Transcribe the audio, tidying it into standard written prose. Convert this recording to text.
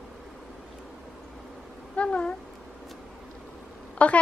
น่ารัก โอเค